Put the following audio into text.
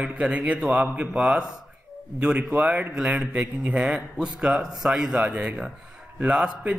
करेंगे तो आपके पास जो required gland packing है उसका साइज आ जाएगा। लास्ट पे।